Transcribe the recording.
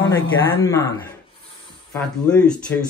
Again, man. If I'd lose two